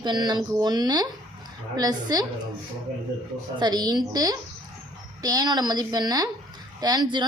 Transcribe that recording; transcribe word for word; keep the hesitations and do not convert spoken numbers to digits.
இப்போ நமக்கு ஒன்று plus, sorry, into டேனோட மதிப்பு என்ன? Tan zero.